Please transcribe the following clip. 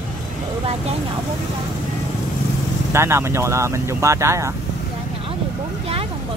Bự 3 trái, nhỏ 4 trái. Trái nào mà nhỏ là mình dùng 3 trái hả? Dạ nhỏ thì 4 trái, còn bự.